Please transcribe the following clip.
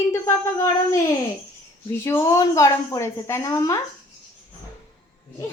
কিন্তু পাপা গরমে ভীষণ গরম পড়েছে, তাই না মামা?